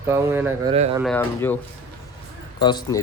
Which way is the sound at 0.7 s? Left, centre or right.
Centre.